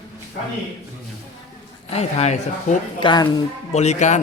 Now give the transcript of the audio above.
ให้ถ่ายสกู๊ปการบริการ